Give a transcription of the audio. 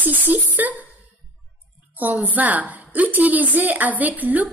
Possessif qu'on va utiliser avec le.